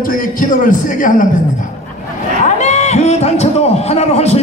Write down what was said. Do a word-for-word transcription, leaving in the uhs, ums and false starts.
저기 기도를 세게 하려면 됩니다. 그 단체도 하나로 할 수.